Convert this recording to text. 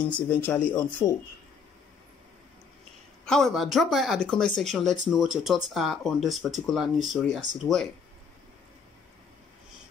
Eventually unfold. However, drop by at the comment section, let's know what your thoughts are on this particular news story as it were.